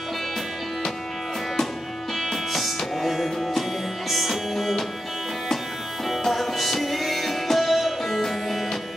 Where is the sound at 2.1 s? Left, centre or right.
Centre.